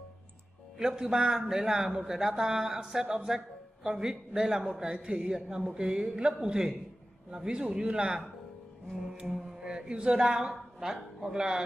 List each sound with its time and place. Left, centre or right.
0.7 s a man's voice: centre
9.3 s speech: centre